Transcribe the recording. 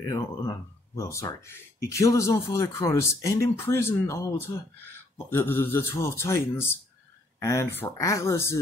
Well, sorry. He killed his own father Cronus and imprisoned all the 12 Titans. And for Atlas's